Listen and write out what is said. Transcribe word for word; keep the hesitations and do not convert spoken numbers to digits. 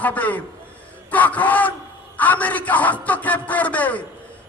হবে, কখন আমেরিকা হস্তক্ষেপ করবে।